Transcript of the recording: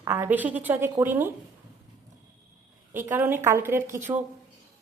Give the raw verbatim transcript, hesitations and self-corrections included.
আর বেশি কিছু আজকে করিনি, এই কারণে কালকের কিছু।